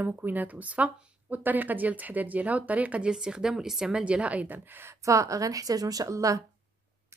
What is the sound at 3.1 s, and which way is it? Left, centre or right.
A woman's voice, centre.